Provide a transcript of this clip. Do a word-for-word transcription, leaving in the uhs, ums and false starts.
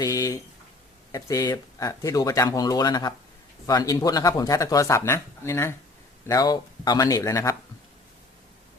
FC อ่ะที่ดูประจำคงรู้แล้วนะครับส่วน Input นะครับ ผมใช้จากโทรศัพท์นะ นี่นะ แล้วเอามาหนีบเลยนะครับ